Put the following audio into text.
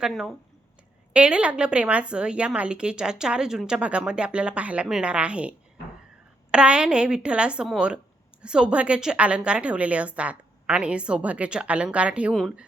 येडं लागलं प्रेमाचं या मालिकेच्या 4 जूनच्या भागामध्ये आपल्याला पाहायला मिळणार आहे. रायाने विठ्ठलासमोर सौभाग्याचे अलंकार ठेवलेले असतात आणि सौभाग्याचे अलंकार ठेवून.